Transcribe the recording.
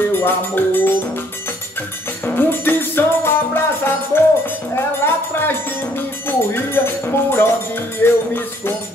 Meu amor. Um tição abrasador, ela atrás de mim corria, por onde eu me escondia.